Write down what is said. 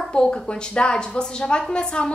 Pouca quantidade, você já vai começar a